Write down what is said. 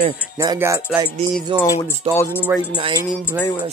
Now I got like these on with the stars and the raven. I ain't even playing when I